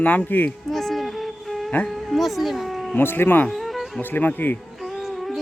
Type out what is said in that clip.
নাম কি? মুসলিমা। হ্যাঁ? মুসলিমা। মুসলিমা। মুসলিমা কি?